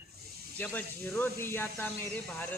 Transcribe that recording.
जब झीरो दिया था मेरे भारत।